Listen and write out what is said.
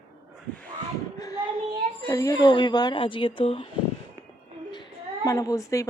আজকে রবিবার, আজকে তো মানে বুঝতেই।